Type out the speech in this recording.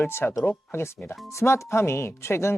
설치하도록 하겠습니다. 스마트팜이 최근